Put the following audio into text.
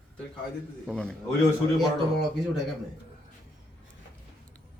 তোর খাওয়াই দিতে। কোনো নেই। ওই যে ছুরি বড়। এত বড় পিস উঠে কেমনে?